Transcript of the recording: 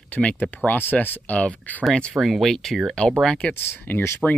to make the process of transferring weight to your L brackets and your spring